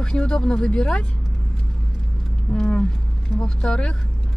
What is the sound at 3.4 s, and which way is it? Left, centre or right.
Speech, centre.